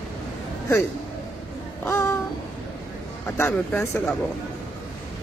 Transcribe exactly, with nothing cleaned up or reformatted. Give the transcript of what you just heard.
Hey. Ah. Attends, je me pince d'abord.